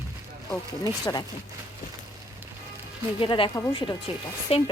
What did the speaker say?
ওকে, নেক্সটটা দেখেন, যেটা দেখাবো সেটা হচ্ছে এটা সেম।